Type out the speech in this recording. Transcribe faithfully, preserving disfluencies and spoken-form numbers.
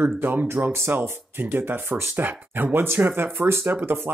Your dumb drunk self can get that first step. And once you have that first step with the